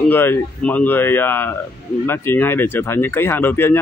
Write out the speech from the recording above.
Mọi người đăng ký ngay để trở thành những khách hàng đầu tiên nhé.